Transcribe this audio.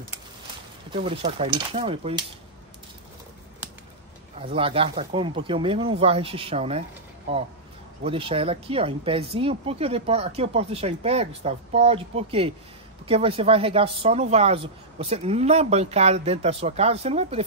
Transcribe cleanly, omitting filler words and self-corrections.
Então eu vou deixar cair no chão, depois as lagartas comem, porque eu mesmo não varro esse chão, né? Ó, vou deixar ela aqui, ó, em pezinho. Porque depois, aqui eu posso deixar em pé, Gustavo? Pode, por quê? Porque você vai regar só no vaso. Você, na bancada dentro da sua casa, você não vai poder